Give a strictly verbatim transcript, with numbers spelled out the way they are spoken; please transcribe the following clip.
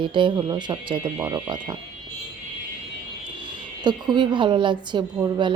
এটাই হলো সবচাইতে বড় কথা। তো খুবই ভালো লাগছে ভোরবেলা।